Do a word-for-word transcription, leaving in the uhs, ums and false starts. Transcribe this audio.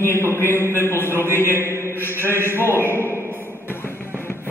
To piękne pozdrowienie: Szczęść Boże.